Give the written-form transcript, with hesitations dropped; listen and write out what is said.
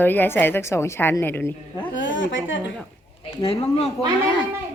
ยายใส่สักสองชั้นเนี่ยดูนี่ เออไปเถอะ ไหนมะม่วงพวง ไม่ไม่ไม่ไม่